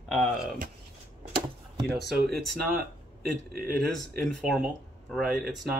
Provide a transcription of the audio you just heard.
You know, so it's not, it is informal, right? It's not.